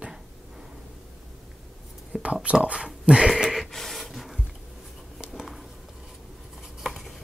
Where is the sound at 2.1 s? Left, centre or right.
Right.